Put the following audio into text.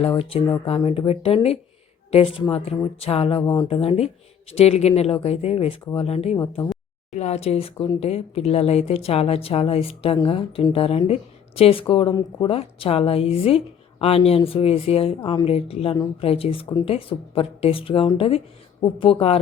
ఎలా వచ్చిందో కామెంట్ పెట్టండి. టేస్ట్ మాత్రము చాలా బాగుంటుందండి. స్టీల్ గిన్నెలోకి అయితే వేసుకోవాలండి మొత్తం. ఇలా చేసుకుంటే పిల్లలైతే చాలా చాలా ఇష్టంగా తింటారండి. చేసుకోవడం కూడా చాలా ఈజీ. ఆనియన్స్ వేసి ఆమ్లెట్లను ఫ్రై చేసుకుంటే సూపర్ టేస్ట్గా ఉంటుంది. ఉప్పు కారం.